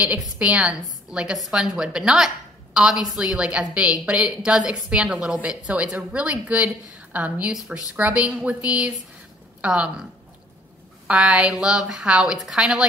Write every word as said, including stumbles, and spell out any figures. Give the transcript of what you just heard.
It expands like a sponge would, but not obviously like as big, but it does expand a little bit. So it's a really good um, use for scrubbing with these. Um, I love how it's kind of like